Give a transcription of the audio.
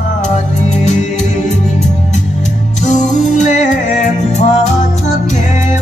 Di chungleng pachate.